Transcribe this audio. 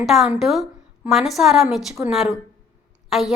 అంటూ మనసారా మెచ్చుకున్నారు. అయ్యా.